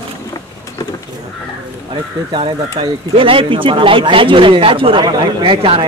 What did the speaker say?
अरे ते चाह रहे दत्ता एक ही ये लाइट पीछे लाइट पैच हो रहा है, पैच हो रहा है, लाइट पैच आ रहा है।